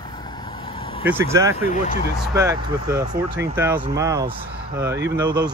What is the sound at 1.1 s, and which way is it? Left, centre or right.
Speech, centre.